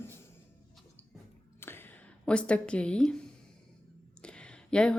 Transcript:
Ось такий. Я його